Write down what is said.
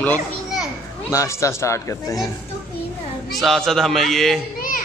लोग नाश्ता स्टार्ट करते हैं। साथ साथ हमें ये।